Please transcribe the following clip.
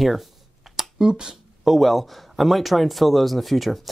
Here. Oops. Oh well. I might try and fill those in the future.